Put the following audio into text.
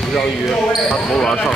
吴江鱼，他投篮上。